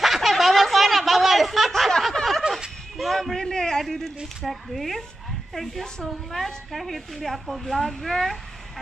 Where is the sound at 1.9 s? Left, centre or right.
Centre.